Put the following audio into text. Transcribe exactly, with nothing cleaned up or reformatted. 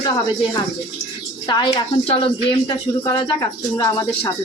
হবে যে হারবে। তাই এখন চলো গেমটা শুরু করা যাক, আর তোমরা আমাদের সাথে।